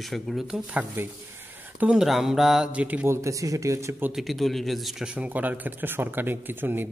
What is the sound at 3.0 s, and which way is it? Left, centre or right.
Speech, right.